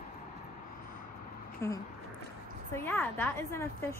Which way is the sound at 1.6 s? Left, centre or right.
Centre.